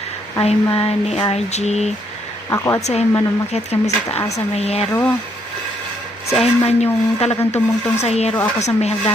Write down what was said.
Ayman, ni RG. Ako at si Ayman, umakyat kami sa taas sa may yero. Si Ayman yung talagang tumungtong sa yero, ako sa may hagdan.